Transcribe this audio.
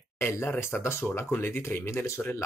Ella resta da sola con Lady Tremaine e le sorellastre.